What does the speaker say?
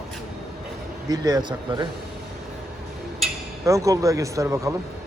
Bilye yatakları. Ön kolda göster bakalım.